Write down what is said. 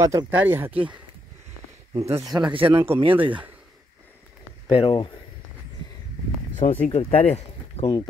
4 hectáreas aquí. Entonces son las que se andan comiendo, oiga. Pero son 5 hectáreas con